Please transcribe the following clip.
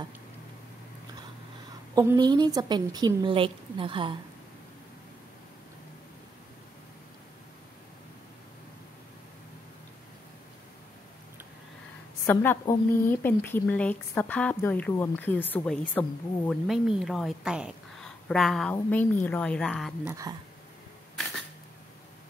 องค์นี้นี่จะเป็นพิมพ์เล็กนะคะ สำหรับองค์นี้เป็นพิมพ์เล็กสภาพโดยรวมคือสวยสมบูรณ์ไม่มีรอยแตกร้าวไม่มีรอยรานนะคะ